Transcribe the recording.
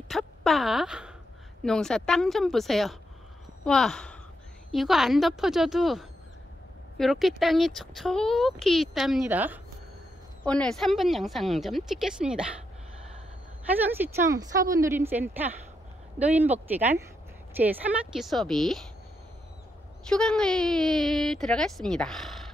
텃밭 농사 땅 좀 보세요. 와, 이거 안 덮어줘도 이렇게 땅이 촉촉히 있답니다. 오늘 3분 영상 좀 찍겠습니다. 화성시청 서부누림센터 노인복지관 제3학기 수업이 휴강을 들어갔습니다.